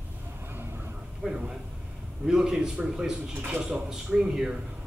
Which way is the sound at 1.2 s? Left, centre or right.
Centre.